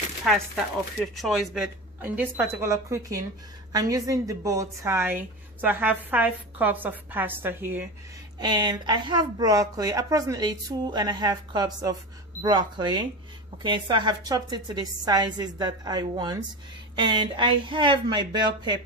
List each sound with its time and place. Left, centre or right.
0.2 s a woman's voice: centre